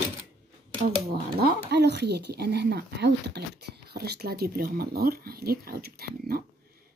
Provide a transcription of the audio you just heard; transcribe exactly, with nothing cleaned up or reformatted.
Voilà. Alors خياتي، أنا هنا عاود قلبت، خرجت la doublure من اللور، هاي ليك، عاود جبتها منا.